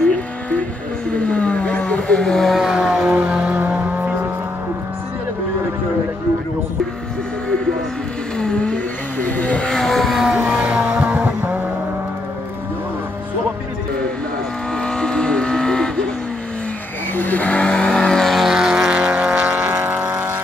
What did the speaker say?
C'est bien avec la Clio numéro.